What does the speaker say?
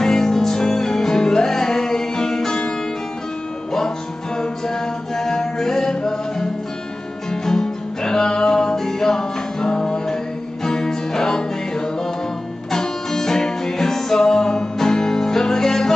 Reason to delay. I watch you float down that river, then I'll be on my way. So help me along, sing me a song. Gonna get.